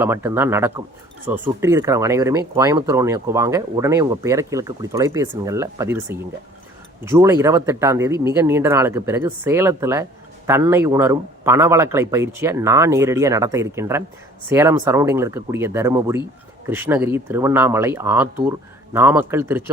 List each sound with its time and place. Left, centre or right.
0.0 s speech: centre